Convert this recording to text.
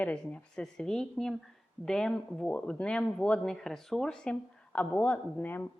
Березня Всесвітнім днем водних ресурсів або Днем.